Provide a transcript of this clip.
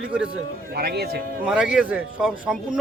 করেছে। মারা গিয়েছে। মারা গিয়েছে সম্পূর্ণ।